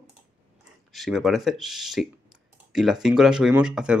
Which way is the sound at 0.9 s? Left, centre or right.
Centre.